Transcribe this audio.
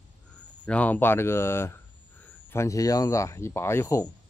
然后把这个番茄秧子啊一拔以后。